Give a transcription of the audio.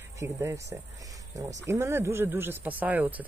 Фіг, да і все. Ось. І мене дуже-дуже спасає оце.